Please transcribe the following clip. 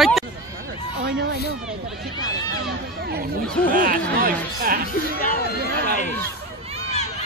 Oh, I know, but I got a kick out of it. Nice pass. Nice pass. Nice.